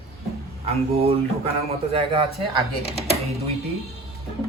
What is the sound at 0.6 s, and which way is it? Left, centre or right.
Speech, centre.